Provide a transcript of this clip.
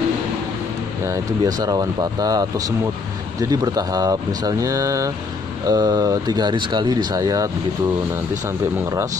Ya, itu biasa rawan patah atau semut. Jadi bertahap, misalnya 3 hari sekali disayat begitu, nanti sampai mengeras.